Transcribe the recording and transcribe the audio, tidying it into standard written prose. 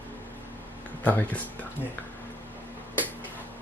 나가 있겠습니다. 네.